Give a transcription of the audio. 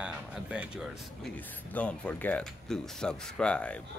Adventures. Please don't forget to subscribe.